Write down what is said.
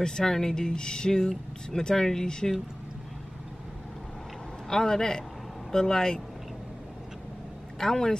Paternity shoot, maternity shoot, all of that. But like, I want to